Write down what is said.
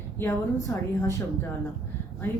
यावरून साडी हा शब्द आला. आणि.